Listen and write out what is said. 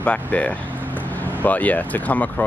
Back there. But yeah, to come across.